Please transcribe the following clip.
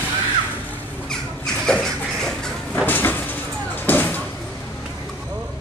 (no speech)